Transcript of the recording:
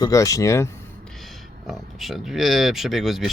Gaśnie. O, proszę, dwie przebiegły z